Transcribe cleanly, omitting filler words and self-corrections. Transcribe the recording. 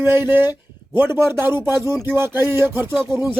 यायले गोटभर दारू पाजून किंवा काही हे खर्च करून.